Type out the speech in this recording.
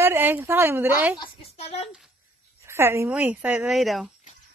Ay, saka mo dire ay. Saka ni mo eh, sa daw.